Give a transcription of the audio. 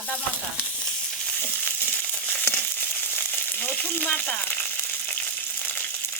আদা বাটা, রসুন বাটা।